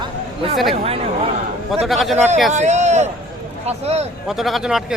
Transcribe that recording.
হয়েছে নাকি? কত টাকার জন্য আটকে আছে? কত টাকার জন্য আটকে?